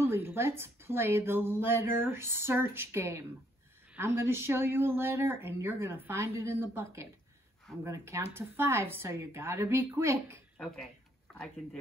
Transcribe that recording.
Let's play the letter search game. I'm going to show you a letter and you're going to find it in the bucket. I'm going to count to 5, so you got to be quick. Okay, I can do.